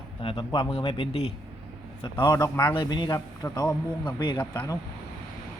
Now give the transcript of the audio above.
ต้นกว่ามือไม่เป็นที่สตอดอกหมากเลยปีนี้ครับสตอม่วงต่างเพครับตานุ